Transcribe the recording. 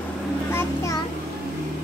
Pacar.